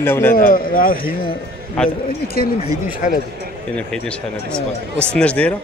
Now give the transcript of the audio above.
لا ولاد؟ لا الحين كاين اللي محيدين شحال هادي. كاين اللي محيدين شحال هادي تبارك الله. والسنة اش دايرة؟